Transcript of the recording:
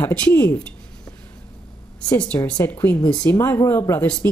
Have achieved. Sister, said Queen Lucy, my royal brother speaks.